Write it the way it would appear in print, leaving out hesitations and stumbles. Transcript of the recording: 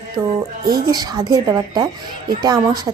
তো এই যে স্বাদের ব্যাপারটা, এটা আমার সাথে।